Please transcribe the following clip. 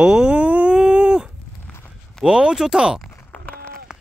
오, 와, 좋다.